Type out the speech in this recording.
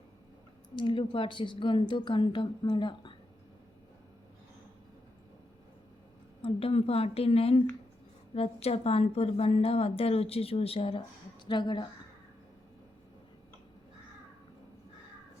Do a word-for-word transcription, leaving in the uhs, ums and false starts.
నిలువు forty six గొంతు, కంఠం, మెడ. అడ్డం ఫార్టీ నైన్ రచ్చ పాన్పూర్ బండ వద్ద రుచి చూశారా రగడ.